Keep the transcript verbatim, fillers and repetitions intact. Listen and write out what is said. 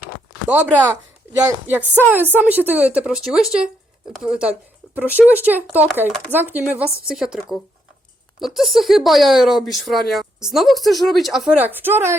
Dobra, jak, jak same, same się te, te prosiłyście, p- ten, prosiłyście, to okej, zamkniemy was w psychiatryku. No ty se chyba ja robisz, Frania. Znowu chcesz robić aferę jak wczoraj?